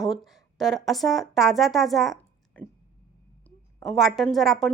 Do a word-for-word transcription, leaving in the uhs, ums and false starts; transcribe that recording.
आहोत. तर असा ताजा ताजा वाटण जर आपण.